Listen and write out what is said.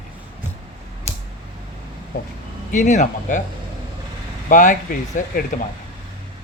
Okay, ഇനി നമുക്ക് back piece എടുത്ത് മാറ്റാം.